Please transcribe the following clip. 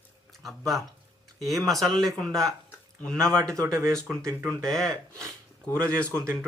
అబ్బా, ఏ మసాలా లేకుండా ఉన్న వాటితోటే వేసుకుని తింటుంటే, కూర చేసుకుని తింటుంటే.